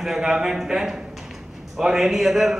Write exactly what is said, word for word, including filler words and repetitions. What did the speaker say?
The government land or any other.